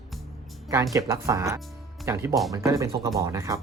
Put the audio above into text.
การเก็บรักษาอย่างที่บอกมันก็จะเป็นทรงกระบอกนะครับ